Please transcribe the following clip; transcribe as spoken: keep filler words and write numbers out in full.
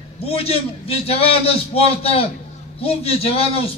Будем ветераны спорта, клуб ветеранов.